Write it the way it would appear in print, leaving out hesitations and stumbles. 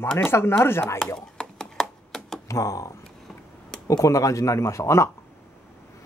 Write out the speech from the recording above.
真似したくなるじゃないよ。まあ、こんな感じになりましたわな。